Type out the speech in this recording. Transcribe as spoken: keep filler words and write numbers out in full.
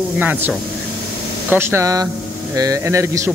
Na co? Koszta energii.